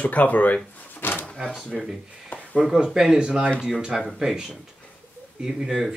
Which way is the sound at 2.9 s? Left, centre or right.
Centre.